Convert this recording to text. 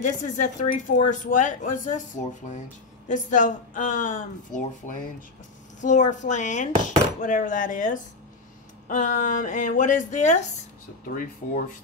This is a 3/4, what was this? Floor flange. This is the floor flange. Floor flange, whatever that is. And what is this? It's a 3/4.